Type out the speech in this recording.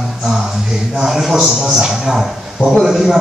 อ่านเห็นได้และก็ผสมผสานได้ ผมก็เลยคิดว่า